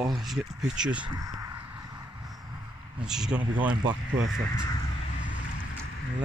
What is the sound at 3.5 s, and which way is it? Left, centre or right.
Speech, centre.